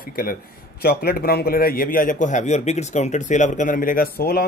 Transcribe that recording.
Colour, chocolate brown colour है, ये भी आज आपको हैवी और big discounted sale offer के अंदर मिलेगा। 16।